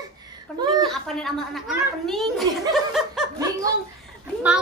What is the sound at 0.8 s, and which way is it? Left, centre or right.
A woman's voice, centre.